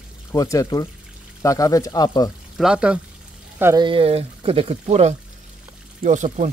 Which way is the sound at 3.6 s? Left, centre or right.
Centre.